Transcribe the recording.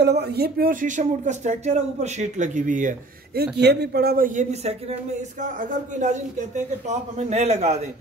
ये प्योर शीशम वुड का स्ट्रक्चर है, ऊपर शीट लगी हुई है। एक ये भी पड़ा हुआ, ये भी सेकंड हैंड में। इसका अगर कोई नाज़रीन कहते हैं कि टॉप हमें नए लगा दें।